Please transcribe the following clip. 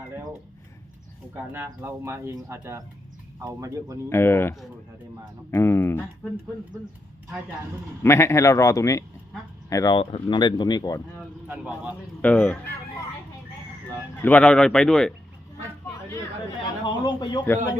แล้ว โอกาสหน้าเรามาเองอาจจะเอามาเยอะกว่านี้ เออ ถ้าได้มาเนาะ อืม เพิ่นพระอาจารย์เพิ่น ไม่ให้เรารอตรงนี้ ฮะ ให้เรานั่งเล่นตรงนี้ก่อน ท่านบอกว่า เออ หรือว่าเราไปด้วย ไปเอาของลงไปยก เดี๋ยว